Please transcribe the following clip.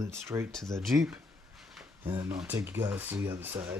Straight to the Jeep, and I'll take you guys to the other side.